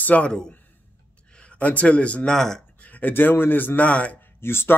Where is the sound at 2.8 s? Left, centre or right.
Left.